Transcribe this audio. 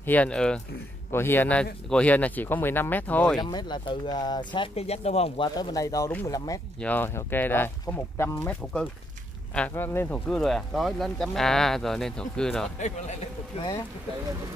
Hiền, ừ. Của Hiền là chỉ có 15 m thôi. 15 m là từ sát cái vách đúng không? Qua tới bên đây đo đúng 15 m. Rồi, ok đây. Đó, có 100 m thổ cư. À, có lên thổ cư rồi à? Rồi, lên 100 m. À, rồi lên thổ cư rồi. Nè.